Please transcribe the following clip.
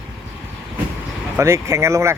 ตอนนี้แข่งกันลงรา